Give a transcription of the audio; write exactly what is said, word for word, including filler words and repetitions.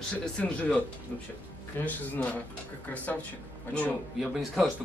Ш- сын живет вообще? Конечно, знаю. Как красавчик. А чё? Ну, я бы не сказал, что.